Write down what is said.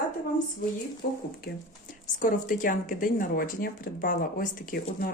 Дати вам свої покупки. Скоро в Тетянки день народження, придбала ось такі.